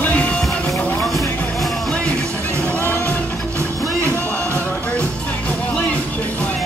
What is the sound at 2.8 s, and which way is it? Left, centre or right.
Music, left.